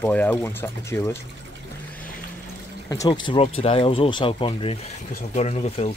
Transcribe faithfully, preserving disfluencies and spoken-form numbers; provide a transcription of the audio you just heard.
Bio once that matures. And talking to Rob today, I was also pondering, because I've got another filter.